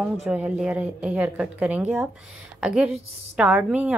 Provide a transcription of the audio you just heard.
जो है layer hair cut करेंगे आप। अगर स्टार्ट में ही।